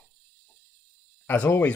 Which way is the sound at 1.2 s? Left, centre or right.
Left.